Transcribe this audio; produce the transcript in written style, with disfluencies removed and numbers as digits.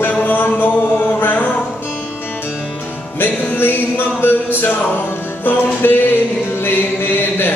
Me one more round, make me leave my boots on, oh baby, lay me down.